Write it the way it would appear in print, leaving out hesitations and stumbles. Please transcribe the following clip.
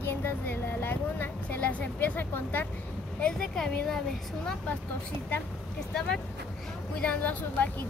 Leyendas de la laguna, se las empieza a contar. Es de que había una vez una pastorcita que estaba cuidando a sus vaquitas.